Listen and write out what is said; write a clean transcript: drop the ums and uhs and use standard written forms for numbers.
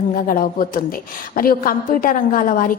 గడవబోతుంది. మరియు కంప్యూటర్ రంగాల వారికి.